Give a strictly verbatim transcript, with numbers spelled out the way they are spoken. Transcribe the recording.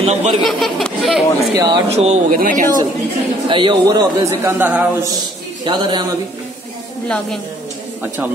Number इसके आठ show हो गए थे ना कैंसिल। ये over of this in the house. क्या कर रहे हैं हम अभी? व्लॉगिंग। अच्छा।